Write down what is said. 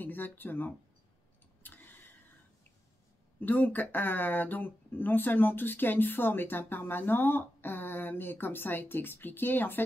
Exactement. Donc, non seulement tout ce qui a une forme est impermanent, mais comme ça a été expliqué, en fait,